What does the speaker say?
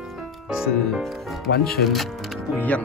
是完全不一样。